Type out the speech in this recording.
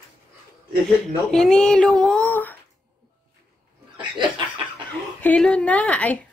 It hit no one. Hinilo mo. Hilo na. Ay.